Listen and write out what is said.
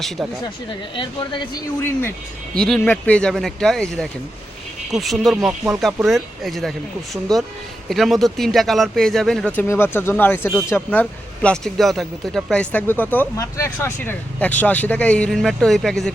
280 টাকা। 280 টাকা। এরপরে দেখেছি urine mat. Urine mat পেয়ে যাবেন একটা, এই যে দেখেন খুব সুন্দর মখমল কাপড়ের, এই যে দেখেন খুব সুন্দর। এটার মধ্যে তিনটা কালার পেয়ে যাবেন। এটা হচ্ছে মেয়ে বাচ্চার জন্য, আরেক সাইড হচ্ছে আপনার প্লাস্টিক দেওয়া থাকবে। তো এটা প্রাইস থাকবে কত? মাত্র 180 টাকা। 180 টাকা। এই ইউরিন ম্যাটটা এই প্যাকেজে।